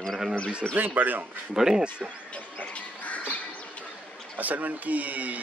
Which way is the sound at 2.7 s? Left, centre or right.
Left.